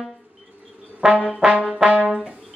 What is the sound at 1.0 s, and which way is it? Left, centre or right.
Brass instrument, right.